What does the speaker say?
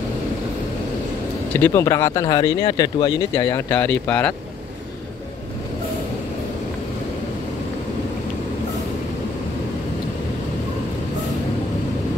Jadi pemberangkatan hari ini ada dua unit ya yang dari barat.